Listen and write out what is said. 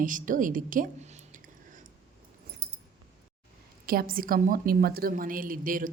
Next ಇದಕ್ಕೆ capsicum ನಿಮ್ಮ ಹತ್ರ ಮನೆಯಲ್ಲಿ ಇದ್ದೇ ಇರುತ್ತೆ.